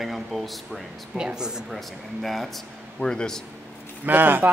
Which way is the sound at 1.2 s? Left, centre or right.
Centre.